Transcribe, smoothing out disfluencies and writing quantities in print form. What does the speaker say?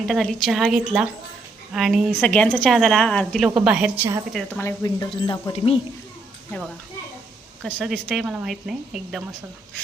मिनटं झाली, चहा घेतला आणि सगळ्यांचा चहा झाला. अर्धी लोकं बाहेर चहा पितात. तुम्हाला विंडोतून दाखवते मी. हे बघा, कसं दिसतंय मला माहीत नाही, एकदम असं.